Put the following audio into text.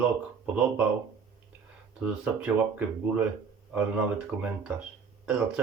Vlog podobał, to zostawcie łapkę w górę, ale nawet komentarz. LC.